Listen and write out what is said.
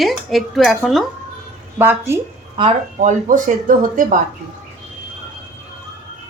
একটু এখনও বাকি, আর অল্প সেদ্ধ হতে বাকি।